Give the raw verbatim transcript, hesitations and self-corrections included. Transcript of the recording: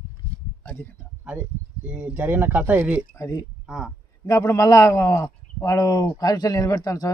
అది కథ. అది ఈ జరిగిన కథ ఇది. అది. ఆ. ఇంకా అప్పుడు మళ్ళా వాడు కానిస్టేబుల్ నిలబెడతాను సార్.